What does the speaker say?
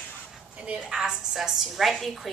And it asks us to write the equation.